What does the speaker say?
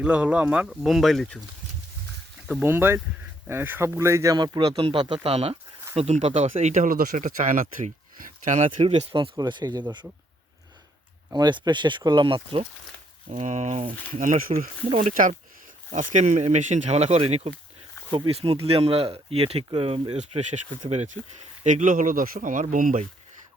এগুলো হলো আমার বোম্বাই লিচু। তো বোম্বাই সবগুলোই যে আমার পুরাতন পাতা তা না, নতুন পাতা আছে। এইটা হলো দর্শক একটা China 3, China 3 response করেছে। এই যে দর্শক, আমার স্প্রে শেষ করলাম মাত্র। আমরা শুরু মোটামুটি আজকে মেশিন ঝামেলা করেনি, খুব খুব স্মুথলি আমরা ঠিক স্প্রে শেষ করতে পেরেছি। এগুলো হলো দর্শক আমার বোম্বাই।